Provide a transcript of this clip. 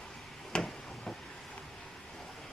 (no speech)